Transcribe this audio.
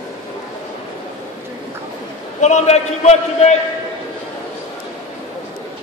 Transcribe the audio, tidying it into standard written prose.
Well on there, keep working, mate.